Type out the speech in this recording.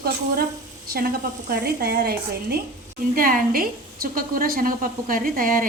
చుక్కకూర శనగపప్పు కర్రీ తయారైపోయింది. ఇంతే అండి, చుక్కకూర శనగపప్పు కర్రీ తయారై.